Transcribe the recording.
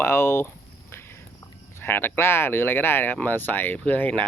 เอา หาตะกร้าหรืออะไรก็ได้นะครับ มาใส่เพื่อให้น้